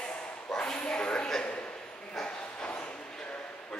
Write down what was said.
Watch for.